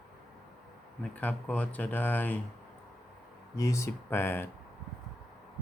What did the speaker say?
นะครับก็จะได้ 28